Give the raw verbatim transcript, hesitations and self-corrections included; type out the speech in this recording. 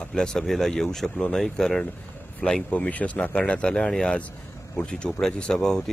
आपल्या सभेला येऊ शकलो नाही, कारण फ्लाईंग परमिशन्स नाकारण्यात आल्या आणि आज पुढची चोपड्याची सभा होती.